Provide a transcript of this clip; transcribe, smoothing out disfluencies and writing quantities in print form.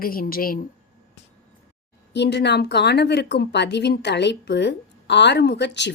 இன்று நாம் காணவிருக்கும் பதிவின் தலைப்பு ஆறுமுகச்.